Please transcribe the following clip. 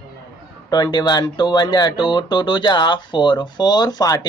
21, 2 1 జా 2, 2 2 జా 4, 440.